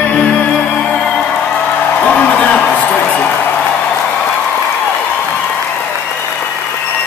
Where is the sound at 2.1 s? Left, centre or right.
Left.